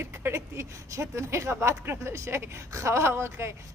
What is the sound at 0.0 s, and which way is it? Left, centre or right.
Speech, right.